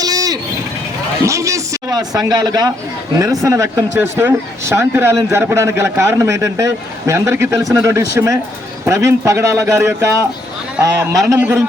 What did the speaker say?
సంఘాలుగా నిరసన వ్యక్తం చేస్తూ శాంతి ర్యాలీని జరపడానికి గల కారణం ఏంటంటే మీ అందరికీ తెలిసినటువంటి విషయమే, ప్రవీణ్ పగడాల గారి యొక్క మరణం గురించి.